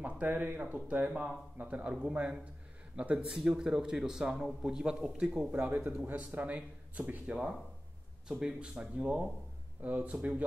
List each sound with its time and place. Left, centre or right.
0.0 s speech: right
1.1 s speech: centre
5.5 s speech: right
8.3 s speech: centre